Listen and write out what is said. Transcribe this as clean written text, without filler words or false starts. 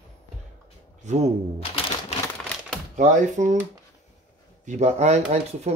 So, Reifen, wie bei allen 1 zu 5.